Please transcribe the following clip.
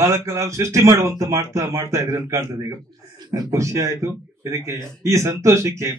ಬಾಲಕಲಾವಿದ ಸೃಷ್ಟಿ ಮಾಡುವಂತ ಮಾಡ್ತಾ ಮಾಡ್ತಾ ಇದ್ರಿ ಅಂತ ಕಾಣ್ತದೆ. ಈಗ ಖುಷಿ ಆಯ್ತು. ಇದಕ್ಕೆ ಈ ಸಂತೋಷಕ್ಕೆ.